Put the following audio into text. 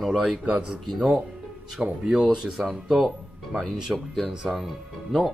ライカ好きの、しかも美容師さんと、まあ、飲食店さんの。